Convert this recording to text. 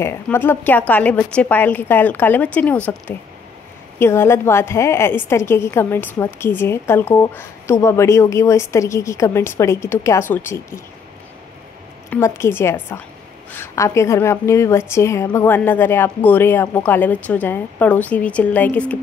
है। मतलब क्या काले बच्चे पायल के काले बच्चे नहीं हो सकते? ये गलत बात है, इस तरीके की कमेंट्स मत कीजिए। कल को तूबा बड़ी होगी, वो इस तरीके की कमेंट्स पढ़ेगी तो क्या सोचेगी? मत कीजिए ऐसा। आपके घर में अपने भी बच्चे हैं, भगवान न करे आप गोरे हैं, आपको काले बच्चे हो जाएं, पड़ोसी भी चिल्लाए किसके।